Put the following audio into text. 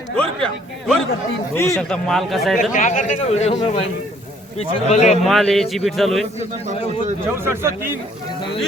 2 रुपया, 2 रुपया. बघू शकता माल कसा आहे तर. माल याची बीट चालू आहे. 6403.